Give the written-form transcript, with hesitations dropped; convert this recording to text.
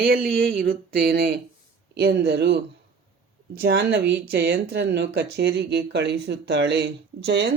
ಮನೆಯಲ್ಲಿಯೇ ಇರುತ್ತೇನೆ ಎಂದರು. ಜಾಹ್ನವಿ ಜಯಂತ್ರನ್ನು ಕಚೇರಿಗೆ ಕಳುಹಿಸುತ್ತಾಳೆ. ಜಯಂತ್.